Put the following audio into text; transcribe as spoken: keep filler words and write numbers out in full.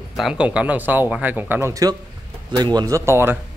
tám cổng cắm đằng sau và hai cổng cắm đằng trước. Dây nguồn rất to đây.